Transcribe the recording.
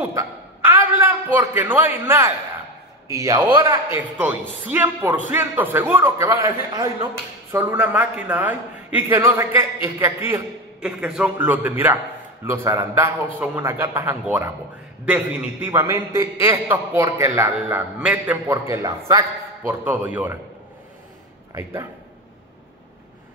Puta, hablan porque no hay nada. Y ahora estoy 100% seguro que van a decir, ay no, solo una máquina hay y que no sé qué. Es que aquí es que son los de, mirá, los zarandajos son unas gatas angoras, bo. Definitivamente estos porque la meten, porque la sacan, por todo lloran. Ahí está.